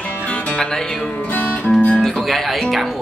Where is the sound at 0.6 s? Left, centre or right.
Centre.